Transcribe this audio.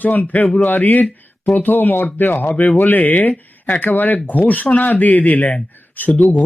ফেব্রুয়ারির প্রথম অর্ধে হবে বলে একেবারে ঘোষণা দিয়ে দিলেন। শুধু